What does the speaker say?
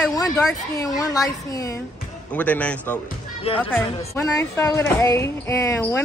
One dark skin, one light skin. And what their name start with? Yeah, okay. One name start with an A and one.